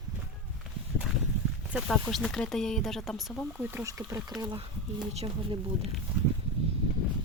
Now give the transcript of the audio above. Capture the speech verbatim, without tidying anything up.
Це також не крита, я її навіть там соломкою трошки прикрила, і нічого не буде.